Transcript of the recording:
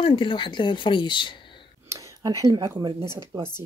غندير لها واحد الفريش. غنحل معكم البنات هاد البلاستيك.